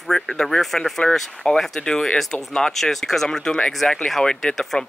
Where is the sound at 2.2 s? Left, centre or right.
Centre.